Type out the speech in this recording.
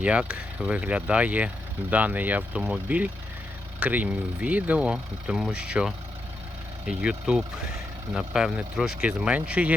Як виглядає даний автомобіль, крім відео, тому що YouTube, напевне, трошки зменшує.